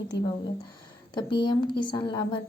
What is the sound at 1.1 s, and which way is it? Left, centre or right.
A woman's voice, centre.